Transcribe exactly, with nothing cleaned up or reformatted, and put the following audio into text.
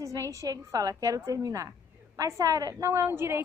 Vem e chega e fala, quero terminar. Mas, Sara, não é um direito.